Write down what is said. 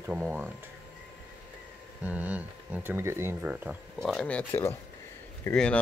What I want. Until I get the inverter. But I may tell you, rain.